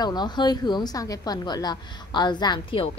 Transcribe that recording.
Đầu nó hơi hướng sang cái phần gọi là giảm thiểu.